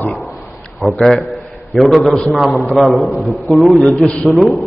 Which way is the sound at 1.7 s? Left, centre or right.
Centre.